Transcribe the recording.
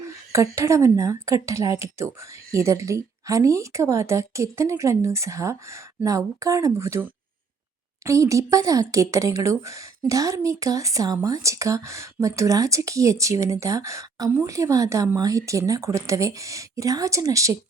ಕಟ್ಟಡವನ್ನು ಕಟ್ಟಲಾಗಿತ್ತು. ಇದರಲ್ಲಿ ಅನೇಕವಾದ ಕೆತ್ತನೆಗಳನ್ನು ಸಹ ನಾವು ಕಾಣಬಹುದು. ಈ ದಿಬ್ಬದ ಕೆತ್ತನೆಗಳು ಧಾರ್ಮಿಕ, ಸಾಮಾಜಿಕ ಮತ್ತು ರಾಜಕೀಯ ಜೀವನದ ಅಮೂಲ್ಯವಾದ ಮಾಹಿತಿಯನ್ನು ಕೊಡುತ್ತವೆ. ರಾಜನ ಶಕ್ತಿ.